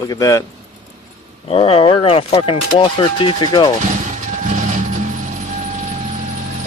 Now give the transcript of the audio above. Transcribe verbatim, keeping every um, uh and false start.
Look at that. Alright, we're gonna fucking floss our teeth to go.